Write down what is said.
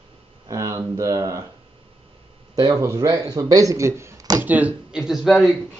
And they of course, so basically, if there's very